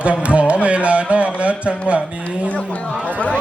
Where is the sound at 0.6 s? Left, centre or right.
Right.